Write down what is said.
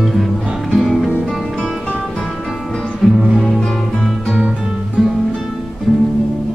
(no speech)